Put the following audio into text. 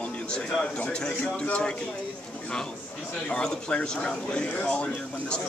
You and saying, don't take it, do take it? You know, are other players around the league calling you when this goes?